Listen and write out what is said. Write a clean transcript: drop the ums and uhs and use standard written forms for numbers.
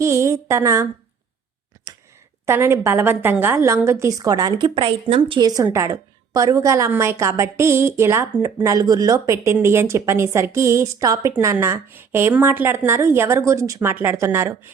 తనని బలవంతంగా లొంగ తీసుకోవడానికి ప్రయత్నం చేసుంటాడు. పరువుగల అమ్మాయి కాబట్టి ఇలా నలుగురిలో పెట్టింది అని చెప్పనేసరికి, స్టాప్ it నాన్న, ఏం మాట్లాడుతున్నారు, ఎవరి గురించి మాట్లాడుతున్నారు?